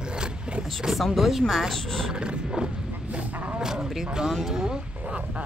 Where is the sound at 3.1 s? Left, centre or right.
Right.